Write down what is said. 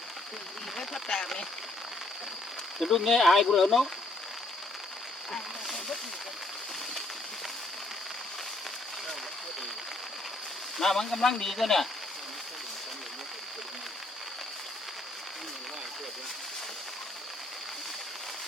ดีไว้พ่อตาไหม จะรุ่นนี้อายกูแล้วเนาะ น้ำมันกำลังดีตัวเนี่ย